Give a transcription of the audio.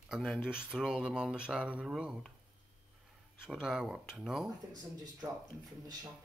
And then just throw them on the side of the road? That's what I want to know. I think some just dropped them from the shop.